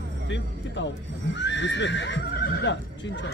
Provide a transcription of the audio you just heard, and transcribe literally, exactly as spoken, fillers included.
Știi? Cât au? Discret. Da, cinci ani.